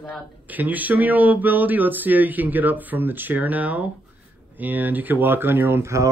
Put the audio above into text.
Can you show me your mobility? Let's see how you can get up from the chair now. And you can walk on your own power.